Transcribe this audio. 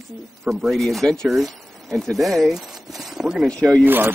From Brady Adventures, and today we're going to show you our